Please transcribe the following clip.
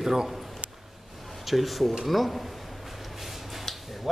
Dietro c'è il forno.